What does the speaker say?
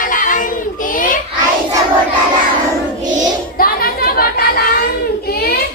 अंगठी, आईच्या बोटाला अंगठी, दादाच्या बोटाला अंगठी.